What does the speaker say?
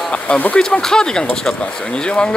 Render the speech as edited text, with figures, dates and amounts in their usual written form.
僕一番カーディガンが欲しかったんですよ。20万ぐ